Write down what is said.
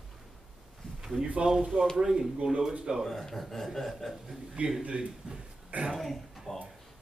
When your phone starts ringing, you're gonna know it started. Guaranteed. I mean, Paul.